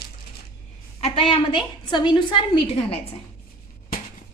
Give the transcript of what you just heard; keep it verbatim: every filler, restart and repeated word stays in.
आता यामध्ये चवीनुसार मीठ घालायचं आहे.